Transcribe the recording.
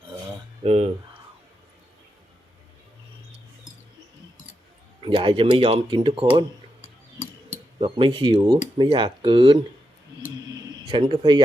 เออ ยายจะไม่ยอมกินทุกคน บอกไม่หิวไม่อยากกลืน ฉันก็พยายาม